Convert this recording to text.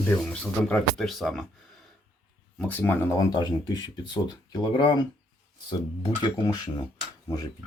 Дивимося, на домкраті те ж саме. Максимальне навантаження 1500 кг. Це будь-яку машину може підняти.